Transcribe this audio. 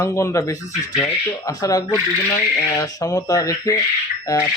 ভাঙ্গনটা বেশি সৃষ্টি হয়। তো আশা রাখবো দুজনাই সমতা রেখে।